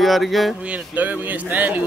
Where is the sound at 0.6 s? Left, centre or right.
Centre.